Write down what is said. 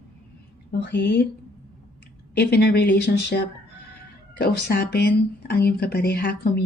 Okay? If in a relationship, kausapin ang iyong kapareha,